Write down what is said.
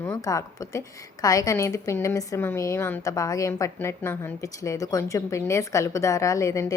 కాకపోతే కాయకు అనేది పిండి మిశ్రమం ఏం అంత బాగా ఏం పట్టినట్టు నాకు అనిపించలేదు. కొంచెం పిండేసి కలుపుదారా లేదంటే.